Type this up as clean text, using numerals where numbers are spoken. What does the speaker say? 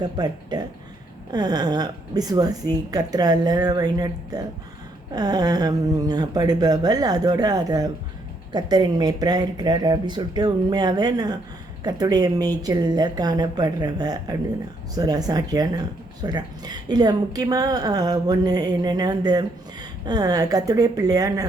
பட்ட விசுவாசி, கர்த்தரால் வழிநடத்த படுபவள், அதோடு அதை கர்த்தரின் மேய்ப்பராக இருக்கிறார் அப்படின்னு சொல்லிட்டு உண்மையாகவே நான் கர்த்தருடைய மேய்ச்சலில் காணப்படுறவ அப்படின்னு நான் சொல்ல சாட்சியாக நான் சொல்கிறேன். இல்லை, முக்கியமாக ஒன்று என்னென்னா, அந்த கர்த்தருடைய பிள்ளையாக நான்.